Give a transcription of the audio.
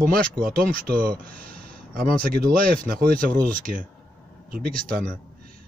Бумажку о том, что Аман Сагидуллаев находится в розыске Узбекистана.